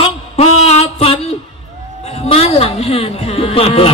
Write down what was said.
หอบฝัน ม่านหลังหานค่ะ มาหลั